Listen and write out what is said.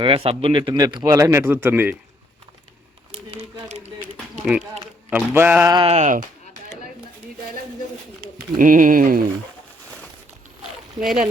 సబ్బు నెట్టింది, ఎత్తుకుపోవాలని నెట్టుతుంది. అబ్బా. మేలు.